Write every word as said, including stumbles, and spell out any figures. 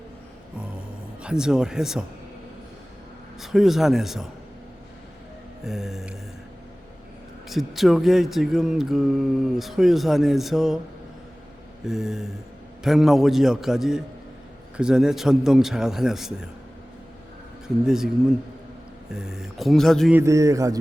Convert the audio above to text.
어, 환승을 해서 소요산에서 에, 그쪽에 지금 그 소요산에서 에, 백마고지역까지 그 전에 전동차가 다녔어요. 그런데 지금은 에, 공사 중이 돼 가지고.